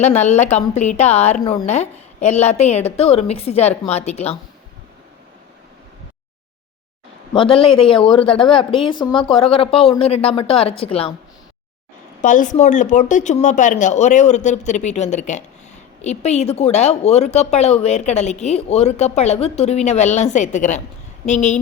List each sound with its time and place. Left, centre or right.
0.0 s speech: left
7.3 s speech: left
12.2 s speech: left